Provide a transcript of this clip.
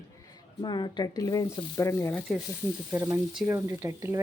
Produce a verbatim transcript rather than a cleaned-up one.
మా turtle wine శుభ్రంగా ఎలా చేసేసింది చూసారా, మంచిగా ఉండి టర్టిల్.